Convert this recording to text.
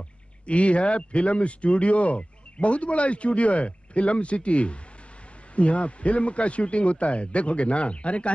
ये है film studio, बहुत बड़ा स्टूडियो है, फिल्म सिटी। यहाँ फिल्म का शूटिंग होता है, देखोगे ना? अरे।